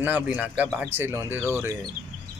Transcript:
என்ன அப்படின்னாக்கா பேக் சைடில் வந்து ஏதோ ஒரு